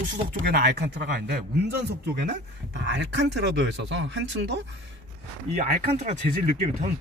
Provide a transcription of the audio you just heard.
조수석 쪽에는 알칸트라가 아닌데 운전석 쪽에는 다 알칸트라 되어 있어서 한층 더 이 알칸트라 재질 느낌이 더